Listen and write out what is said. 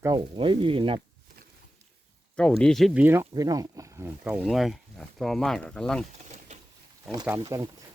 เก้าไว้นับ เก้าดี10ดีเนาะพี่น้อง เก้าหน่วยต่อมากกำลัง สองสามต้น